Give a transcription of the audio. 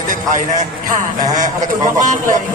เทศไทยนะ ค่ะ นะฮะ ขอบคุณมากๆเลย